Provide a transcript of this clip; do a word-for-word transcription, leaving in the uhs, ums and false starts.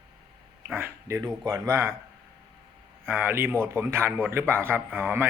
อ่ะเดี๋ยวดูก่อนว่า อ่ารีโมทผมถ่านหมดหรือเปล่าครับอ๋อไม่